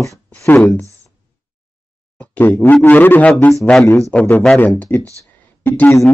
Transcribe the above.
Fields. Okay, we already have these values of the variant. It is.